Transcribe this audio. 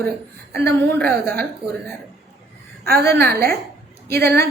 அந்த மூன்றாவது ஆள் கூறினார். அதனால் இதெல்லாம்.